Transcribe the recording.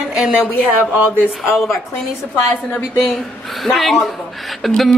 And then we have all of our cleaning supplies and everything. Not all of them.